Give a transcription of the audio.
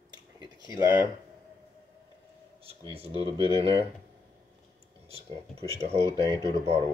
Get the key lime, squeeze a little bit in there. I'm just gonna push the whole thing through the bottle.